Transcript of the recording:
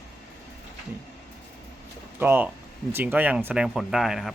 นี่ ก็จริงๆก็ยังแสดงผลได้นะครับ